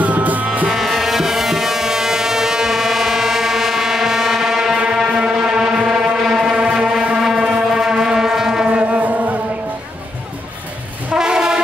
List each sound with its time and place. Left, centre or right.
0.0 s music: right
0.7 s music: centre
4.7 s foghorn: centre
7.2 s a sound: centre
7.7 s foghorn: centre
8.6 s music: right
11.1 s train: centre